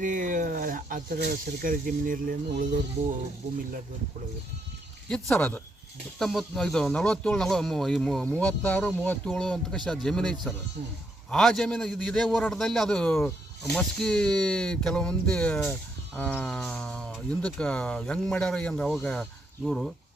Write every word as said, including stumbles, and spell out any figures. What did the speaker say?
ಆ ಥರ ಸರ್ಕಾರಿ ಜಮೀನು ಇರಲಿ ಅನ್ನೋ ಉಳಿದವ್ರು ಭೂ ಭೂಮಿ ಇಲ್ಲಾರ್ದವ್ರು ಕೊಡೋದು. ಇತ್ತು ಸರ್ ಅದು. ಹತ್ತೊಂಬತ್ತು ಇದು ನಲವತ್ತೇಳು ನಲವ ಮೂ- ಈ ಮೂ- ಮೂವತ್ತಾರು ಮೂವತ್ತೇಳು ಅಂತ ಕಶ ಜಮೀನು ಐತೆ ಸರ್. ಆ ಜಮೀನು ಇದು ಇದೇ ಹೋರಾಟದಲ್ಲಿ ಅದು ಮಸ್ಕಿ ಕೆಲವು ಮಂದಿ ಹಿಂದಕ್ಕೆ ಹೆಂಗೆ ಮಾಡ್ಯಾರ ಏನು ಅವಾಗ ಇವರು.